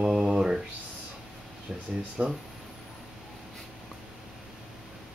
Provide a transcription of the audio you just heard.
Should I say it slow?